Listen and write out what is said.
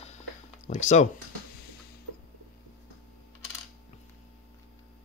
Like so.